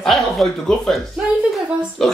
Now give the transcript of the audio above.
I offer you to go first. No, you can go first.